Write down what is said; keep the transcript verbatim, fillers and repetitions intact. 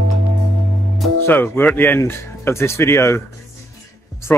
So we're at the end of this video.